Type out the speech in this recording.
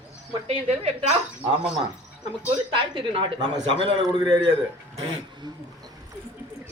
மொட்டையன் தெரு என்றால் ஆமாம்மா. நமக்கு ஒரு தாய் திருநாடு. நம்ம சமையலால கொடுக்குற ஏரியா அது.